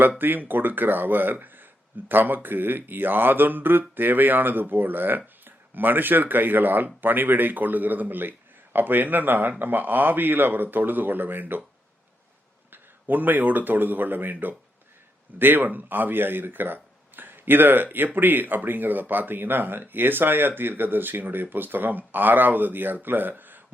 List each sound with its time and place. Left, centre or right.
0.2 s speech: right
12.7 s speech: right